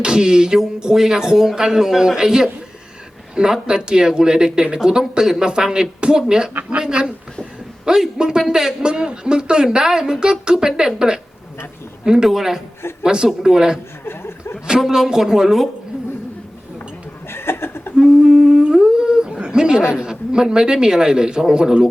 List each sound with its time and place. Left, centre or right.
0.0 s a man's voice: right
8.4 s a man's voice: centre
8.9 s a man's voice: right; by 12.6 s centre
13.0 s a man's voice: right
14.0 s chuckle: left
14.8 s a man's voice: centre
17.3 s chuckle: left
17.9 s speech: right
18.7 s humming: centre
19.4 s speech: right